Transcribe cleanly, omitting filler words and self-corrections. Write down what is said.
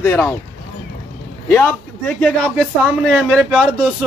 दे रहा हूँ। ये आप देखिएगा, आपके सामने है मेरे प्यारे दोस्तों।